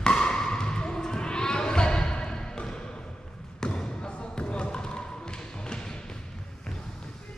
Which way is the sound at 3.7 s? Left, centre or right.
Left.